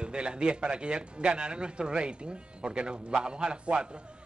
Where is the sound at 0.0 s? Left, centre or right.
Right.